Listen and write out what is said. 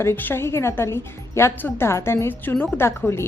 परीक्षाही घेण्यात आली. यात सुद्धा त्यांनी चुणूक दाखवली.